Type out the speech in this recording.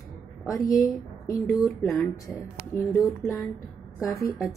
और ये indoor plant है। इंडोर प्लांट काफ़ी।